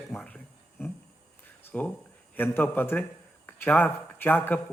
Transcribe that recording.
ಮಾಡಿರಿ. ಸೊ ಎಂಥ ಪಾತ್ರೆ, ಚಾ ಕಪ್.